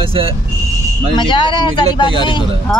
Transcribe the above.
मजा आ रहा है हजारीबाग में?